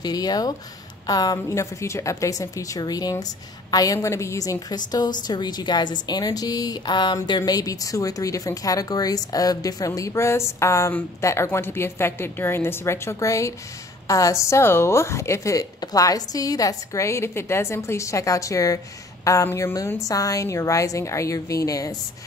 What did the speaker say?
Video, you know, for future updates and future readings. I am going to be using crystals to read you guys' energy. There may be 2 or 3 different categories of different Libras that are going to be affected during this retrograde. So if it applies to you, that's great. If it doesn't, please check out your moon sign, your rising, or your Venus.